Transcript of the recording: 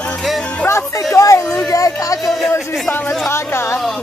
Ratsegoi Luge Kako no Samataka.